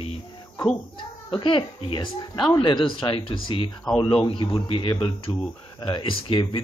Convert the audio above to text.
the court. Okay, yes. Now let us try to see how long he would be able to escape with.